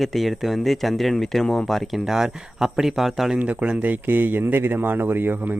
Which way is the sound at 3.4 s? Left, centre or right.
Right.